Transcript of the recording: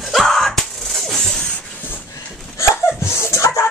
Ah!